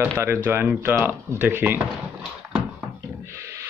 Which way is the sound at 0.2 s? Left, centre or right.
Right.